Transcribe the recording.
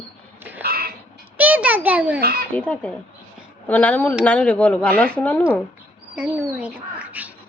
ঠিক থাকে। তোমার নানু, নানুরে বলো, ভালো আছো নানু? নানু।